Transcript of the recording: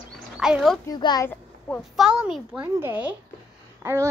I hope you guys will follow me one day. I really